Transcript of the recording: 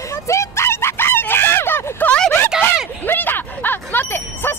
絶対高いじゃん。声でかい。無理だ。あ、待って、差し